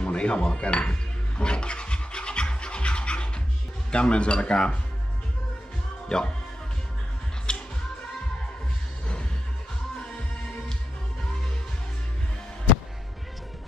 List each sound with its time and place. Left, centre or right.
0.0 s cutlery: left
1.4 s music: left
3.9 s speech: left
6.0 s speech: centre
7.5 s music: left